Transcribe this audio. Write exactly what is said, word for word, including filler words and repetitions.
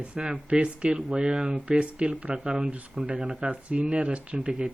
Pay scale pay scale ప్రకారం చూసుకుంటే కనుక సీనియర్ అసిస్టెంట్కి.